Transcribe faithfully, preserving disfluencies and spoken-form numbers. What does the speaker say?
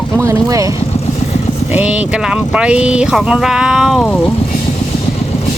มือนึงเว้ย นี่กระหลำปลีของเรา